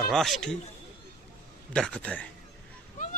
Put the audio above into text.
राष्ट्रीय दरख्त है।